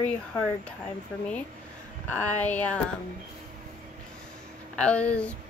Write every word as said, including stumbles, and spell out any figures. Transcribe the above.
Very hard time for me. I, um, I was